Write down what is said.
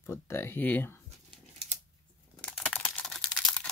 Put that here.